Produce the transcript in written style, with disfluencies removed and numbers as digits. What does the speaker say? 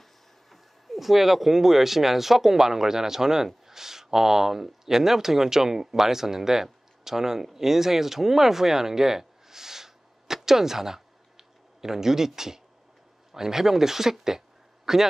후회가 공부 열심히 안 해서 수학 공부 안 한 거잖아요. 저는 옛날부터 이건 좀 말했었는데 저는 인생에서 정말 후회하는 게 특전사나 이런 UDT 아니면 해병대 수색대. 그냥.